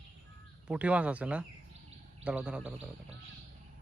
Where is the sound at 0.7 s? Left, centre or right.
Centre.